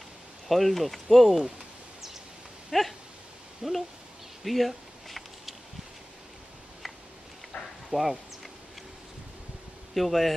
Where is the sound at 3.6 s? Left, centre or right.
Centre.